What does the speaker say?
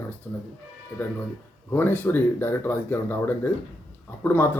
నడుస్తున్నది. రెండవది, భువనేశ్వరి డైరెక్ట్ రాజకీయాలు రావడం లేదు. అప్పుడు మాత్రం.